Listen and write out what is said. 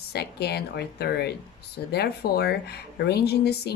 Second, or third. So therefore, arranging the